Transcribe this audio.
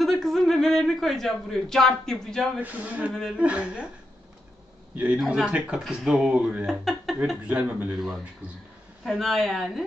Da kızın memelerini koyacağım buraya. Cart yapacağım ve kızın memelerini koyacağım. Fena. Yayınımıza tek katkısı da o olur yani. Evet, güzel memeleri varmış kızın. Fena yani.